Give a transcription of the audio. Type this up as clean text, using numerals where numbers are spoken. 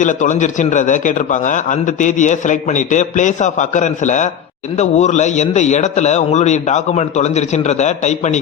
தொலைஞ்சிருச்சுன்றதை கேட்டிருப்பாங்க. அந்த தேதியை செலக்ட் பண்ணிட்டு பிளேஸ் ஆஃப் அக்கரன்ஸ்ல எந்த ஊர்ல எந்த இடத்துல உங்களுடைய டாக்குமெண்ட் தொலைஞ்சிருச்சுன்றதை டைப் பண்ணி.